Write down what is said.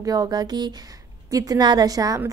गया होगा कि कितना रश है।